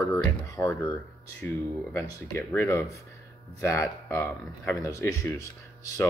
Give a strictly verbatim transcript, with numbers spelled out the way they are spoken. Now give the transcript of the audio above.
Harder and harder to eventually get rid of that, um, having those issues. So.